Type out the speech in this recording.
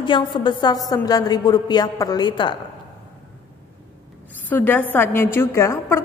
Yang sebesar Rp9.000 per liter. Sudah saatnya juga.